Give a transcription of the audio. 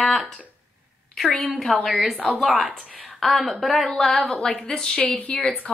Matte cream colors a lot. But I love like this shade here. It's called